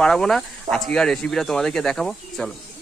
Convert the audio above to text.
বাড়াবো না, আজকেকার রেসিপিটা তোমাদেরকে দেখাবো, চলো।